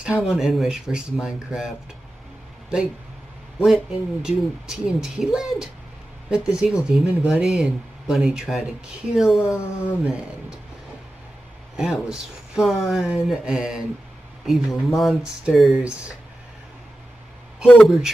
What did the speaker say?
Time on Enrich versus Minecraft, they went into TNT Land, met this evil demon buddy, and Bunny tried to kill him, and that was fun, and evil monsters. Whole big.